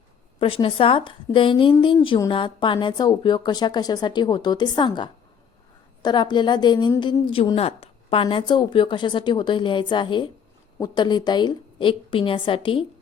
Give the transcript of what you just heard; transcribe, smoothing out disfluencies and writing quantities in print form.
प्रश्न 7, दैनंदिन जीवनात पाण्याचा उपयोग कशा कशासाठी होतो ते सांगा. तर आपल्याला दैनंदिन जीवनात पाण्याचा उपयोग कशासाठी होतो हे लिहायचं आहे. उत्तर लिहिता येईल. एक, पिण्यासाठी.